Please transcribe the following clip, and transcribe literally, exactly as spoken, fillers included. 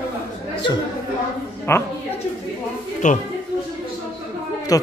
Все. А? Кто? Кто?